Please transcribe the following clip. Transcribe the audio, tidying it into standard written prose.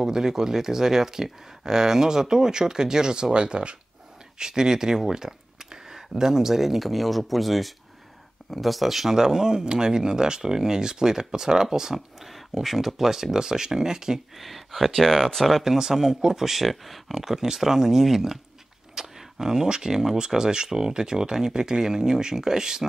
Далеко для этой зарядки, но зато четко держится вольтаж 4,3 вольта. Данным зарядником я уже пользуюсь достаточно давно. Видно, да, что у меня дисплей так поцарапался. В общем-то, пластик достаточно мягкий, хотя царапин на самом корпусе, вот как ни странно, не видно. Ножки, я могу сказать, что вот эти вот они приклеены не очень качественно.